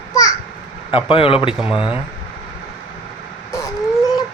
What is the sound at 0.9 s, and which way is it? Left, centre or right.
Speech, left.